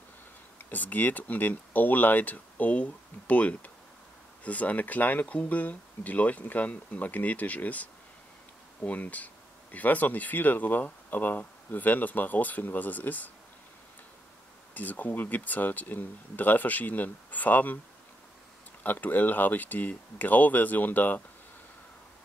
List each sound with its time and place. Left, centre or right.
0.7 s speech: left
14.7 s speech: left
18.8 s speech: left